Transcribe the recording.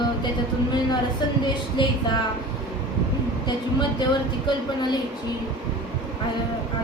त्याच्यातून मिळणारा संदेश लिहायचा, त्याची मध्यवर्ती कल्पना लिहायची.